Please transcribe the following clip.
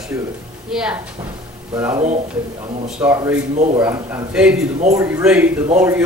Should. Yeah. But I want to. I want to start reading more. I'm telling you, the more you read, the more you